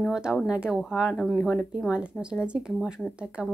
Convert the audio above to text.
የሚወጣው ነገ ውሃ ነው የሚሆንብኝ ማለት ነው። ስለዚህ ግማሹን እጠቀመ።